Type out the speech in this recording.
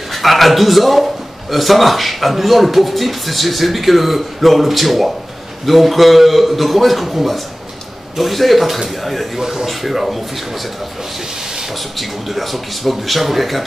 À 12 ans, ça marche. À 12 ans, le pauvre type, c'est lui qui est le petit roi. Donc comment est-ce qu'on combat ça? Donc il ne savait pas très bien. Il a dit, moi, comment je fais? Alors mon fils commence à être influencé par ce petit groupe de garçons qui se moquent de chaque fois que quelqu'un.